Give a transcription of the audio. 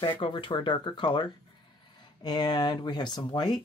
Back over to our darker color, and we have some white.